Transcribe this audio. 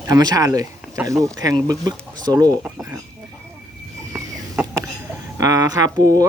ธรรมชาติเลยจ่ายลูกแข้งบึกบึกโซโล่นะครับ คาปู